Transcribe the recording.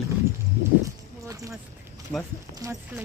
बहुत मस्त। मस्त। मस्त।